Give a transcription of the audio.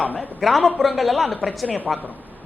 கிராமப்புறங்கள் எல்லாம் அந்த பிரச்சனையை பார்க்கணும்.